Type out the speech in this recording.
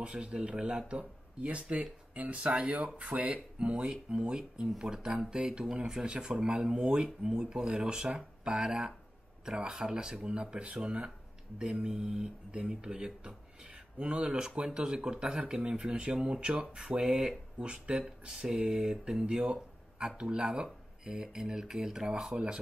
Voces del relato. Y este ensayo fue muy, muy importante y tuvo una influencia formal muy, muy poderosa para trabajar la segunda persona de mi proyecto. Uno de los cuentos de Cortázar que me influenció mucho fue Usted se tendió a tu lado, en el que el trabajo de la